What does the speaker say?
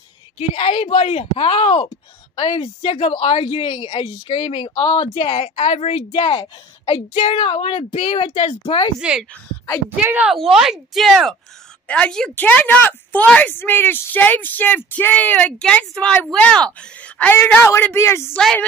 Can anybody help? I am sick of arguing and screaming all day, every day. I do not want to be with this person. I do not want to. You cannot force me to shapeshift to you against my will. I do not want to be your slave.